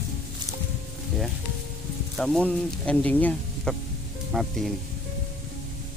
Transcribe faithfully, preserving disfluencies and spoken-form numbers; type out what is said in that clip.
Ya. Namun endingnya tetap mati ini.